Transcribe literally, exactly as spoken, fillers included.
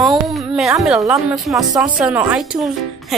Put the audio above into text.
Oh man, I made a lot of money from my song selling on iTunes. Hey.